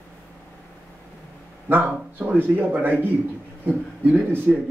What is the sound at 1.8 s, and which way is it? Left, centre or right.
A man's voice, centre.